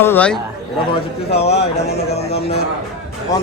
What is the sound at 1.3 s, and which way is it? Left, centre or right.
Speech, centre.